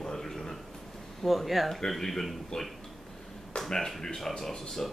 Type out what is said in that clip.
In it. Well, yeah. There's even like mass-produced hot sauces.